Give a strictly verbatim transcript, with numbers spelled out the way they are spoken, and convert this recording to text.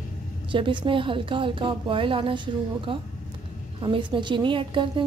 जब इसमें हल्का हल्का बॉयल आना शुरू होगा, हम इसमें चीनी ऐड कर देंगे।